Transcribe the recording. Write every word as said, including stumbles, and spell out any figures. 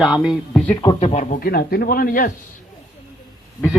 আমি ভিজিট করতে পারবো কিনা। তিনি বলেন, ইয়েস। ভিজিট।